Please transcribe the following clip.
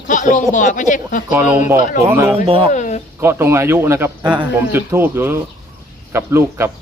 เคาะลงบอกไม่ใช่ ก็ลงบอกผมนะ เคาะลงบอก ก็ตรงอายุนะครับ ผมจุดธูปอยู่กับลูกกับ